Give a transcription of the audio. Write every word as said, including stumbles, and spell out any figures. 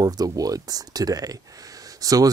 Of the woods today. So let's